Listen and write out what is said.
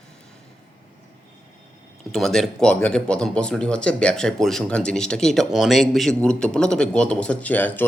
তোমাদের ক বিভাগের প্রথম প্রশ্নটি হচ্ছে ব্যবসায় পরিসংখ্যান জিনিসটা কি, এটা অনেক বেশি গুরুত্বপূর্ণ, তবে গত বছর